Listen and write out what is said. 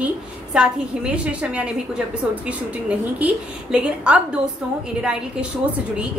साथ ही हिमेश रेशमिया ने भी कुछ एपिसोड्स की शूटिंग नहीं की। लेकिन अब दोस्तों इंडियन आइडल के शो से जुड़ी